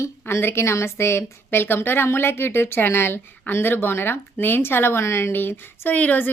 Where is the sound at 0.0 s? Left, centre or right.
Left.